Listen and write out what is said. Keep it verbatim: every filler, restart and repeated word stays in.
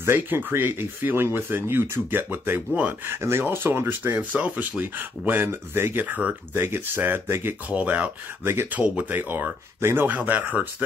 They can create a feeling within you to get what they want. And they also understand selfishly when they get hurt, they get sad, they get called out, they get told what they are. They know how that hurts them.